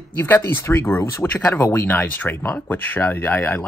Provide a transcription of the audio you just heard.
You've got these three grooves, which are kind of a WE Knives trademark, which I